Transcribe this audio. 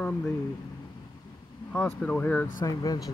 From the hospital here at St. Vincent.